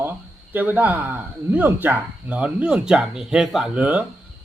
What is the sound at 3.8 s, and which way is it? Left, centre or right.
Speech, centre.